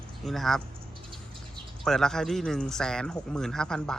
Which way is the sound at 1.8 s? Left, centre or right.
Centre.